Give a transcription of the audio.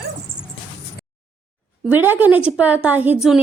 विड्या घेण्याची प्रथा ही जुनी.